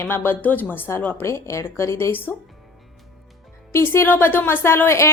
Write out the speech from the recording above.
એમાં બધો જ મસાલો આપણે એડ કરી દઈશું. પીસેલો બધો મસાલો એડ.